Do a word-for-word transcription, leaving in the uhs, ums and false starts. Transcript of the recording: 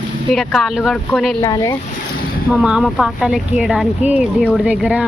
ఈడ కాళ్ళు కడుక్కొని వెళ్ళాలి. మా మామ పాతాలు ఎక్కియడానికి దేవుడి దగ్గర.